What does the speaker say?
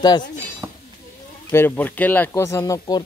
Estás. Pero ¿por qué la cosa no corta?